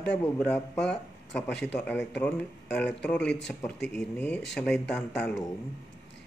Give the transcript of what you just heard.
Ada beberapa kapasitor elektrolit seperti ini selain tantalum.